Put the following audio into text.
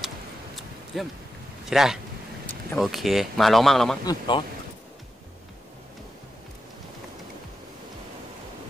เยี่ยม ใช่ได้ โอเค มาลองมั่งลองมั่ง ลอง